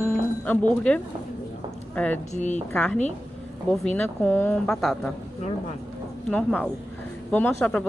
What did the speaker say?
Hambúrguer de carne bovina com batata. Normal. Normal. Vou mostrar pra